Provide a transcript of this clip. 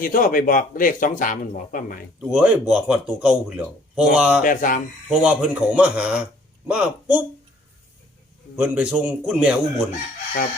สิโทรไปบอกเลข23มันบอกความหมาย โอ้ยบอกฮอดตัวเก่าพุ่นแล้วเพราะว่า 83 เพราะว่าเพิ่นเข้ามาหา มาปุ๊บเพิ่นไปส่งคุณแม่อุบล ครับ